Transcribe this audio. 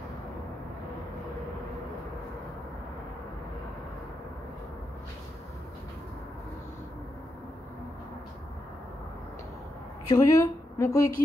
Curieux, mon coéquipier.